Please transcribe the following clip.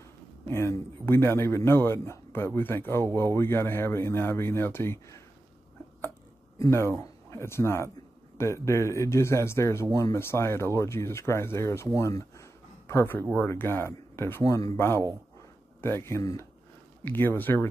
And we don't even know it, but we think, oh, well, we got to have it NIV, NLT. No, it's not. It just as there's one Messiah, the Lord Jesus Christ, there is one perfect Word of God. There's one Bible that can give us everything.